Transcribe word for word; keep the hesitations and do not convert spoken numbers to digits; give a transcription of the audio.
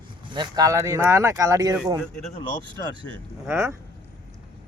কালারই। না না, কালারই এরকম। এটা তো লবস্টার সে। হ্যাঁ।